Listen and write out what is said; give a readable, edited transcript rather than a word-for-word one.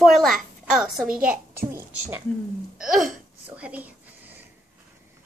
Four left. Oh, so we get two each now. Ugh, so heavy.